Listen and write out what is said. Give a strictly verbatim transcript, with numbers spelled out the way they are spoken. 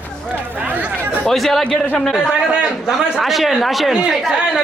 ওই যে এলাকা গেটের সামনে আসেন আসেন।